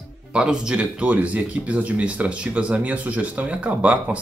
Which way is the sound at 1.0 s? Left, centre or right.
Right.